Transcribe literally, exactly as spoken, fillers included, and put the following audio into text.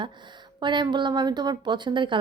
পরে আমি বললাম আমি তোমার পছন্দের কালার।